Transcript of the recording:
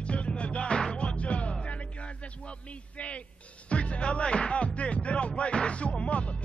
Children are dying, they want ya. Down the guns, that's what me say. Streets of LA, out there, they don't play. They shoot a mother.